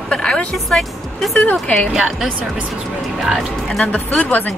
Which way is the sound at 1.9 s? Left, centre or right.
Centre.